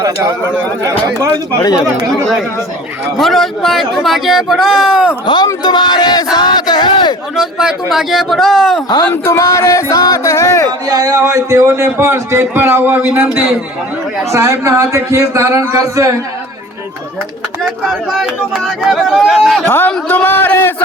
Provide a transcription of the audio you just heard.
મનોજભાઈ, तुम आगे बढ़ो. हम तुम्हारे साथ हैं. મનોજભાઈ, तुम आगे बढ़ो. हम तुम्हारे साथ हैं. આવ્યા હોય તેઓને પણ સ્ટેજ પર આવવા વિનંતી. સાહેબના હાથે ખેસ ધારણ કરશે. हम तुम्हारे.